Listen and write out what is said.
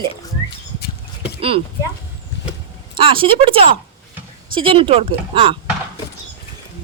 ആ ഷിജു പിടിച്ചോ, ഷിജുവിന് ഇട്ട് കൊടുക്ക്. ആ.